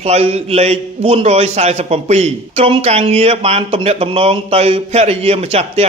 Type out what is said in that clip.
ផ្លូវលេខ447។ ក្រុមការងារបានទំនាក់ទំនងទៅភរិយាម្ចាស់ផ្ទះ។